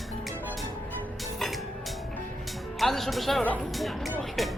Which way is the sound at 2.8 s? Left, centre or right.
Centre.